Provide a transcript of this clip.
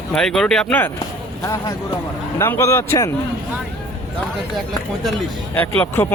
ভাই, গরুটি আপনার? হ্যাঁ, গরু আমার। দাম কত যাচ্ছেন? দাম চাচ্ছে 1,45,000। 1 লক্ষ।